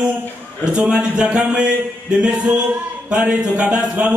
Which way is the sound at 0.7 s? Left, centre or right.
Centre.